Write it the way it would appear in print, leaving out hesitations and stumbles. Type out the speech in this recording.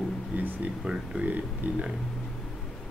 Is equal to 89.